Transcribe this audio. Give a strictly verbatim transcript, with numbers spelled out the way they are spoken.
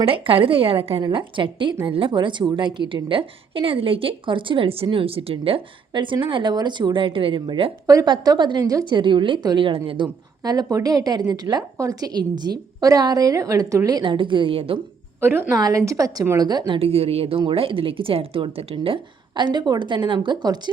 നമ്മുടെ കറി തയ്യാറാക്കാനുള്ള ചട്ടി നല്ലപോലെ ചൂടാക്കിയിട്ടുണ്ട്. ഇനി അതിലേക്ക് കുറച്ച് വെളിച്ചെണ്ണ ഒഴിച്ചിട്ടുണ്ട്. വെളിച്ചെണ്ണ നല്ലപോലെ ചൂടായിട്ട് വരുമ്പോൾ ഒരു പത്തോ പതിനഞ്ചോ ചെറിയുള്ളി തൊലി കളഞ്ഞതും നല്ല പൊടിയായിട്ട് അരിഞ്ഞിട്ടുള്ള കുറച്ച് ഇഞ്ചിയും ഒരു ആറേഴ് വെളുത്തുള്ളി നടുകീറിയതും ഒരു നാലഞ്ച് പച്ചമുളക് നടുകീറിയതും കൂടെ ഇതിലേക്ക് ചേർത്ത് കൊടുത്തിട്ടുണ്ട്. അതിന്റെ കൂടെ തന്നെ നമുക്ക് കുറച്ച്